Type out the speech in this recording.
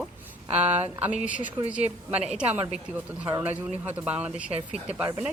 আমি বিশ্বাস করি যে, মানে এটা আমার ব্যক্তিগত ধারণা যে উনি হয়তো বাংলাদেশে আর ফিরতে পারবে না।